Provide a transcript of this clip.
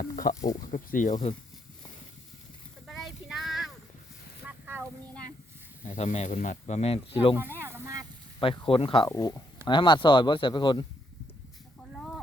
ເຂົ້າກັບສ່ຽວເພິ່ນ. ສະບາຍດີພີ່ນ້ອງ ມັດເຂົ້າມື້ນີ້ນະ. ໃຫ້ພໍ່ແມ່ເพิ่นมัด ว่าแม่สิลง แล้วละมัด ไปขนข้าว ให้มัดซอยบ่ ใส่ไปขน ไปขนโล